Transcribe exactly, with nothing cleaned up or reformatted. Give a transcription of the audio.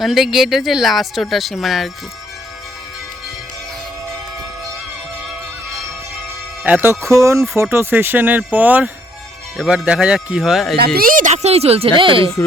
ওখান থেকে গেট হচ্ছে লাস্ট, ওটা সীমানা আর কি। এতক্ষণ ফটো সেশনের পর এবার দেখা যাক কি হয়। এই যে ডাক্তারি ডাক্তারি চলছে রে। ডাক্তারি শুরু।